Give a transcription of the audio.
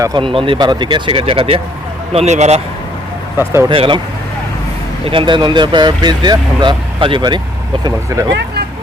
এখন নন্দীপাড়ার দিকে, শেখের জায়গা দিয়ে নন্দীপাড়া রাস্তায় উঠে গেলাম। এখান থেকে নন্দীপাড়া ব্রিজ দিয়ে আমরা কাজীবাড়ি দক্ষিণ বাংলা চলে যাবো।